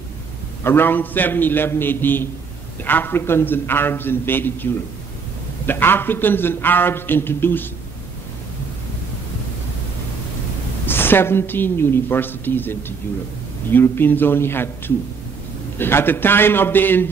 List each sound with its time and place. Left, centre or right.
0.7 s a man's voice: left
5.7 s a man's voice: left
10.9 s a man's voice: left
15.8 s a man's voice: left